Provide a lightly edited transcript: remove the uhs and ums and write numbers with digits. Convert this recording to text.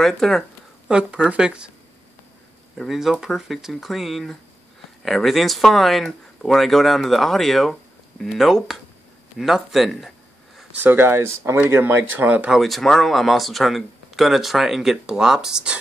Right there. Look, perfect. Everything's all perfect and clean. Everything's fine. But when I go down to the audio, nope, nothing. So guys, I'm going to get a mic probably tomorrow. I'm also gonna try and get Blops.